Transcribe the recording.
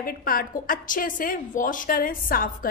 Part को अच्छे से वॉश करें, साफ करें।